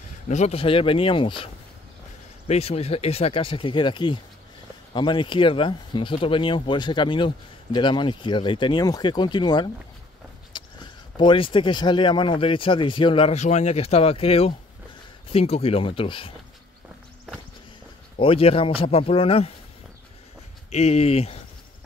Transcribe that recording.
Nosotros ayer veníamos, ¿veis esa casa que queda aquí a mano izquierda? Nosotros veníamos por ese camino de la mano izquierda y teníamos que continuar por este que sale a mano derecha, dirección Larrasoaña, que estaba, creo, 5 kilómetros. Hoy llegamos a Pamplona y